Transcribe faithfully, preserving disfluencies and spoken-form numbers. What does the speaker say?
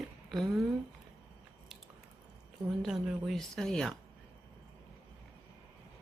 응? 또 혼자 놀고 있어요.